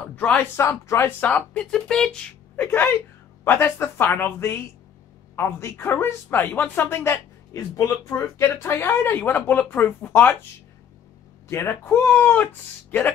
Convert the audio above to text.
Dry sump, it's a bitch, okay? But that's the fun of the Charisma. You want something that is bulletproof? Get a Toyota. You want a bulletproof watch? Get a quartz. Get a